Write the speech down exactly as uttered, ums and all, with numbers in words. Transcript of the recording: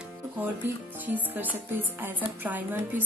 तो और भी चीज़ कर सकते हो, as a primer भी।